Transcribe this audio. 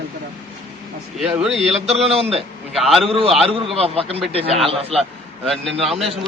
వీళ్ళిద్దరిలోనే ఉంది. ఇంకా ఆరుగురు పక్కన పెట్టేసి వాళ్ళు అసలు నిన్న నామినేషన్.